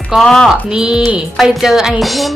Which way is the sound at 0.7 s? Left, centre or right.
Centre.